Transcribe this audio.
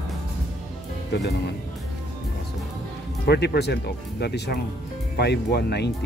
Ganda naman. 40% off. Dati siyang 5190.